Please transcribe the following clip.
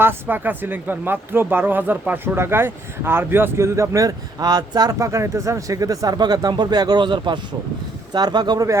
5 পাখা ceiling fan মাত্র 12,500 টাকায়। আর ভিউয়ার্স, কেউ যদি আপনার 4 পাখা নিতে চান, সেক্ষেত্রে 4 পাখার দাম পড়বে 11,500। 4 পাখা পড়বে।